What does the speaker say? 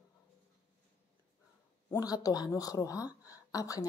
ونغطوها نوخروها. Après.